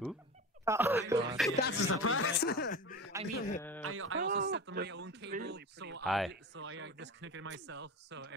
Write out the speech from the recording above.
Oh, that's a surprise. I mean, I also stepped on my own cable, so Hi. I disconnected myself. So.